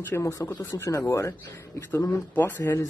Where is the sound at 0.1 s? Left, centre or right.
Left.